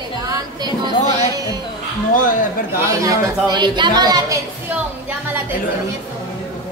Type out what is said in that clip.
Elegante, no sé. No, es verdad. Llama la atención, llama la atención eso.